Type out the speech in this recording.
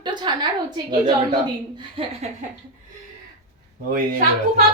ছানার হচ্ছে কি জন্মদিন। ওই। সাকু।